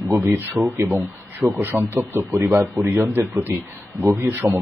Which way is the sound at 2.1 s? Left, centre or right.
Right.